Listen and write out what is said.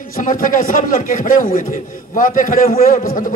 समर्थक है, सब लड़के खड़े हुए थे, वहां पे खड़े हुए और बसंत।